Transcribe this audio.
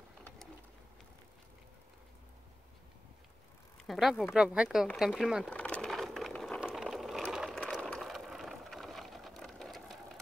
Bravo, bravo, hai că te-am filmat.